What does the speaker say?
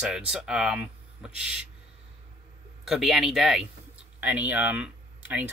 Which could be any day, any time.